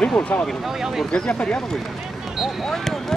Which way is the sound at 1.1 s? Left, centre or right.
Left.